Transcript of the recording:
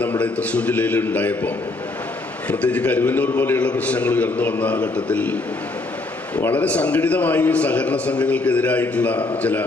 നമ്മുടെ തൃശ്ശൂർ ജില്ലയിൽ ഉണ്ടായപ്പോൾ, പ്രത്യേകിച്ച് കരുവന്നൂർ പോലെയുള്ള പ്രശ്നങ്ങൾ ഉയർന്നു വന്ന ഘട്ടത്തിൽ വളരെ സംഘടിതമായി സഹകരണ സംഘങ്ങൾക്കെതിരായിട്ടുള്ള ചില